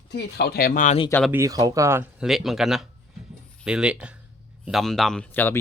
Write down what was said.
ที่เขาแถมมานี่จาระบีเขาก็เละเหมือนกันนะ เละๆดำๆจาระบี